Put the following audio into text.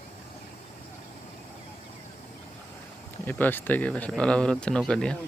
এ পাশ থেকে এ পাশে পারাপার হচ্ছে নৌকা দিয়ে।